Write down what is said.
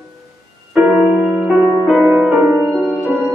(no speech)